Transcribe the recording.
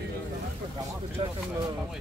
Чакам.